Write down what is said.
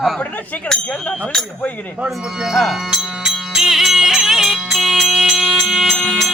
அப்படின்னா சீக்கிரம் கேள், நான் சொல்லிட்டு போகிறேன். போடுங்க. ஆ.